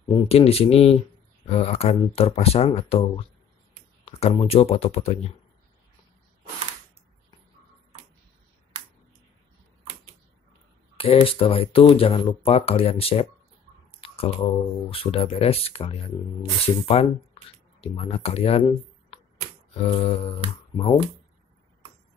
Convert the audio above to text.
Mungkin di sini akan terpasang atau akan muncul foto-fotonya. Oke, setelah itu jangan lupa kalian save. Kalau sudah beres, kalian simpan di mana kalian mau.